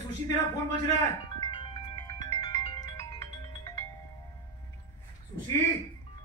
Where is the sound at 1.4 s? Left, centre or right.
Centre.